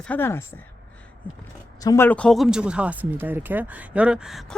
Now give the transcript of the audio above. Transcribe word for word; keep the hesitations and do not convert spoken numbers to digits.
사다 놨어요. 정말로 거금 주고 사왔습니다. 이렇게 여러.